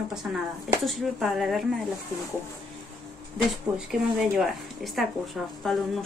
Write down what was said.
No pasa nada. Esto sirve para la alarma de las 5. Después, ¿qué más voy a llevar? Esta cosa, para los no.